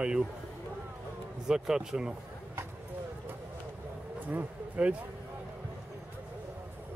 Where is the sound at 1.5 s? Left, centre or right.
Centre.